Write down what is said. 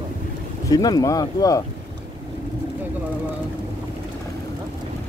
Sinan mah, tu ah.